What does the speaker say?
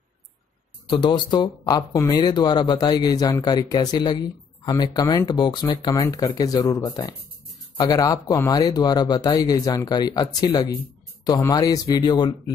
तो दोस्तों, आपको मेरे द्वारा बताई गई जानकारी कैसी लगी, हमें कमेंट बॉक्स में कमेंट करके ज़रूर बताएं। अगर आपको हमारे द्वारा बताई गई जानकारी अच्छी लगी तो हमारे इस वीडियो को।